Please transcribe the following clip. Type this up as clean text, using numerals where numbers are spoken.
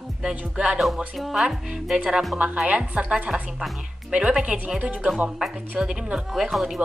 Dan juga ada umur simpan dan cara pemakaian serta cara simpannya. By the way, packagingnya itu juga compact, kecil, jadi menurut gue kalau dibawa